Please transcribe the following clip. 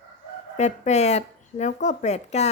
88 แล้วก็ 89